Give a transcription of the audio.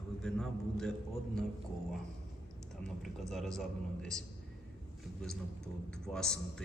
Глибина буде однакова. Там, наприклад, зараз задано десь приблизно по 2 см.